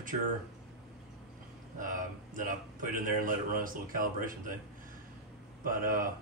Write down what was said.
Then I put it in there and let it run. This little calibration thing. But